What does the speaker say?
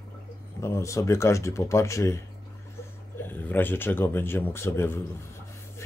No sobie każdy popatrzy, w razie czego będzie mógł sobie w